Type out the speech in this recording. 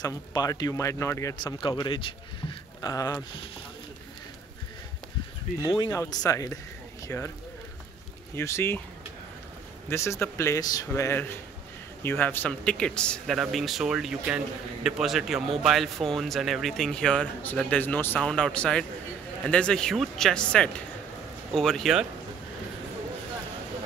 Some part you might not get some coverage. Moving outside here, you see this is the place where you have some tickets that are being sold. You can deposit your mobile phones and everything here so that there's no sound outside. And there's a huge chess set over here.